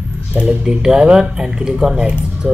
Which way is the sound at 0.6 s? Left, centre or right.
Centre.